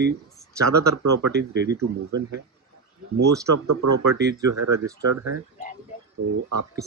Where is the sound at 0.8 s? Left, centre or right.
Right.